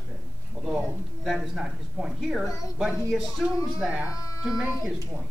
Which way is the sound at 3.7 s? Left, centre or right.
Centre.